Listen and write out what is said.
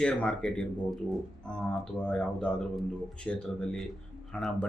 Share market ಇರ್ಬೋದು ಅಥವಾ ಯಾವುದಾದ್ರೂ ಒಂದು ಕ್ಷೇತ್ರದಲ್ಲಿ ಹಣ.